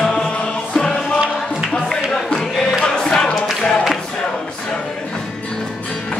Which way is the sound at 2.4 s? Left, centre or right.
Centre.